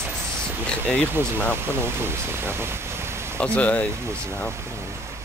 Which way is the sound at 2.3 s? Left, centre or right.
Right.